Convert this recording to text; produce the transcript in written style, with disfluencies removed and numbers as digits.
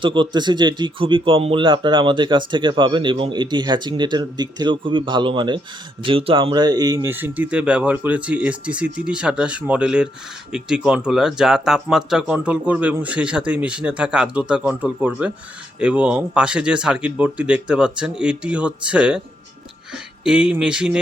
করতেছি যে এটি খুবই কম মূল্যে আপনারা আমাদের কাছ থেকে পাবেন এবং এটি হ্যাচিং রেটের দিক থেকেও খুবই ভালো মানের। যেহেতু আমরা এই মেশিনটিতে ব্যবহার করেছি STC 3028 মডেলের একটি কন্ট্রোলার, যা তাপমাত্রা কন্ট্রোল করবে এবং সেই সাথে এই মেশিনে থাকা আর্দ্রতা কন্ট্রোল করবে। এবং পাশে যে সার্কিট বোর্ডটি দেখতে পাচ্ছেন, এটি হচ্ছে এই মেশিনে।